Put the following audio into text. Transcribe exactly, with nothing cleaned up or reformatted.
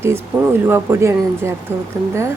Teaspoon ഉലുവാപ്പൊടിയാണ് ഞാൻ ചേർത്ത് കൊടുക്കുന്നത്.